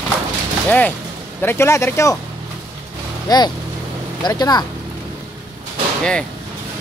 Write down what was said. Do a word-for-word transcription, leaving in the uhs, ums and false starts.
Eh, diretso lang, diretso. Eh, diretso na. Eh.